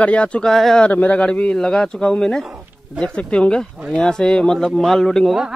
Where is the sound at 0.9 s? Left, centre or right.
Left; by 2.4 s centre.